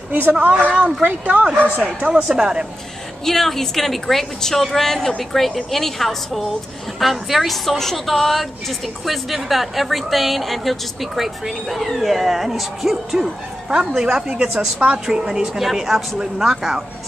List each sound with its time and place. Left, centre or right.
0.1 s speech: right
2.1 s speech: centre
3.3 s a woman's voice: centre